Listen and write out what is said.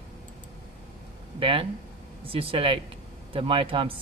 Then you select the MyTime